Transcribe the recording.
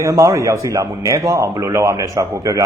အမှားတွေရောက်ရှိလာမှုနည်းသွားအောင်ဘယ်လိုလုပ်ရမလဲဆိုတာကိုပြောပြ။